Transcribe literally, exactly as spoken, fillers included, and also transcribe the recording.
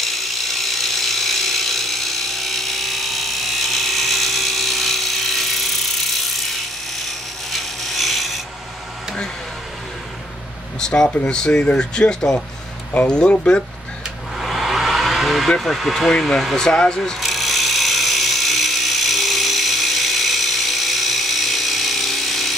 Stop it and see there's just a, a little bit, a little difference between the, the sizes.